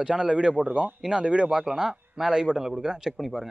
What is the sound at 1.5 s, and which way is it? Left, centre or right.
Speech, centre.